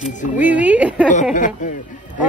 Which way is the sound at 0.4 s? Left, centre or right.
Centre.